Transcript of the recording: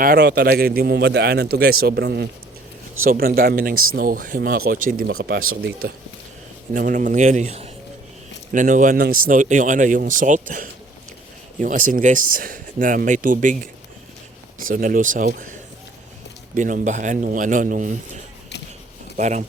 Araw talaga hindi mo madaanan to, guys. Sobrang sobrang dami ng snow. Yung mga kotse hindi makapasok dito. Yun naman ngayon eh. Nanuwan ng snow yung ano, yung salt, yung asin, guys, na may tubig. So nalusaw. Binombahan nung ano, nung parang.